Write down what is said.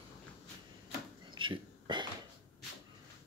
Znači,